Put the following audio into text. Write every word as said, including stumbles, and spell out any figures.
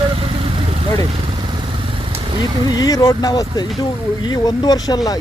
ನೋಡಿ, ಇದು ಈ ರೋಡ್ನ ಅವಸ್ಥೆ. ಇದು ಈ ಒಂದು ವರ್ಷ ಅಲ್ಲ.